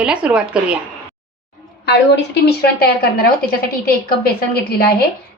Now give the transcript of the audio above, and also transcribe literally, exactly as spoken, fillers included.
सुरुवात करूया. आळूवडीसाठी मिश्रण तयार करणार आहोत. त्याच्यासाठी इथे एक कप बेसन घेतलेलं आहे.